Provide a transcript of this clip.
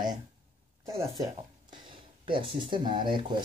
Cioè da zero, per sistemare questo.